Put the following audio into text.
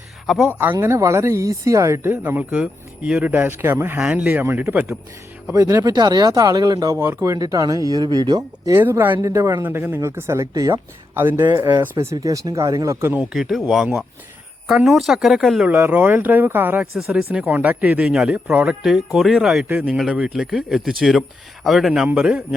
അപ്പോൾ അങ്ങനെ വളരെ ഈസി ആയിട്ട് നമുക്ക് ഈ ഒരു dash cam handle ചെയ്യാൻ വേണ്ടിയിട്ട് പറ്റും. അപ്പോൾ ഇതിനെപ്പറ്റി അറിയാത്ത ആളുകളുണ്ടാവും, അവർക്ക് വേണ്ടിയിട്ടാണ് ഈ ഒരു വീഡിയോ. ഏത് ബ്രാൻഡിന്റെ വേണമെന്നുണ്ടെങ്കിൽ നിങ്ങൾക്ക് സെലക്ട് ചെയ്യാം. അതിന്റെ സ്പെസിഫിക്കേഷനും കാര്യങ്ങളൊക്കെ നോക്കിയിട്ട് വാങ്ങുക. Kannur ചക്കരക്കല്ലിലുള്ള royal drive car ആക്സസറീസിനെ contact ചെയ്ത് കഴിഞ്ഞാൽ പ്രോഡക്റ്റ് കൊറിയറായിട്ട് നിങ്ങളുടെ വീട്ടിലേക്ക് എത്തിച്ചു തരും. അവരുടെ നമ്പർ